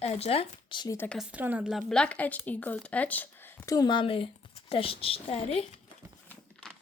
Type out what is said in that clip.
Edge, czyli taka strona dla Black Edge i Gold Edge. Tu mamy też cztery.